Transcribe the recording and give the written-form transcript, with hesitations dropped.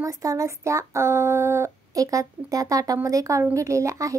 असतानाच त्या एका त्या ताटामध्ये काढून घेतलेल्या आहेत.